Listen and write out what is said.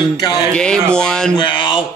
Game one. Well.